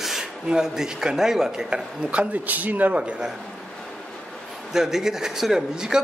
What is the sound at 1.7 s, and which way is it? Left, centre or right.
Speech, right.